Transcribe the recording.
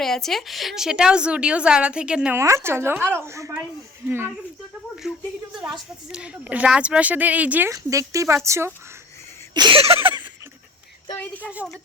আছে, সেটাও জুডিও জারা থেকে নেওয়া। চলো। রাজপ্রাসাদের এই যে দেখতেই পাচ্ছ। তো এইদিকে আসো।